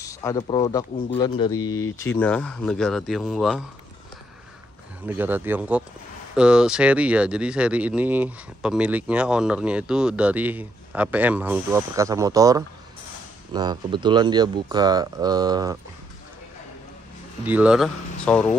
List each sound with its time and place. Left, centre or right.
0.0 s speech: centre
1.6 s speech: left
2.1 s speech: centre
5.0 s speech: centre
17.5 s speech: centre